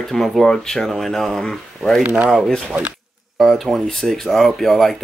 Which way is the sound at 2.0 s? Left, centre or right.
Right.